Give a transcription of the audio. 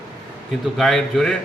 কিন্তু গায়ের জোরে।